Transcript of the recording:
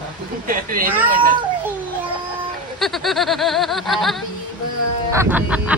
Renu Mandal.